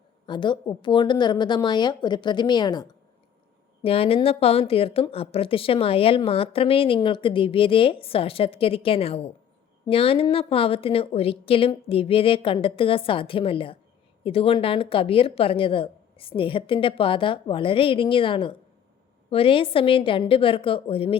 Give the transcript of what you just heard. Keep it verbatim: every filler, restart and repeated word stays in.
അത് ഉപ്പുകൊണ്ട് നിർമ്മിതമായ ഒരു പ്രതിമയാണ്. ഞാനെന്ന ഭാവം തീർത്തും അപ്രത്യക്ഷമായാൽ മാത്രമേ നിങ്ങൾക്ക് ദിവ്യതയെ സാക്ഷാത്കരിക്കാനാവൂ. ഞാനെന്ന ഭാവത്തിന് ഒരിക്കലും ദിവ്യതയെ കണ്ടെത്തുക സാധ്യമല്ല. ഇതുകൊണ്ടാണ് കബീർ പറഞ്ഞത്, സ്നേഹത്തിന്റെ പാത വളരെ ഇടുങ്ങിയതാണ്. ഒരേ സമയം രണ്ടു പേർക്ക് ഒരുമിച്ച്.